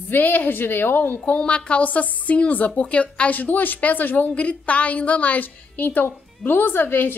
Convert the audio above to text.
verde neon com uma calça cinza, porque as duas peças vão gritar ainda mais. Então, blusa verde